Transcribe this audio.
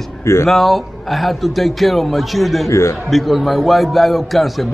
Yeah. Now I had to take care of my children because my wife died of cancer.